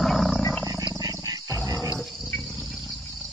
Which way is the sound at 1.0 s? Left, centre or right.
Right.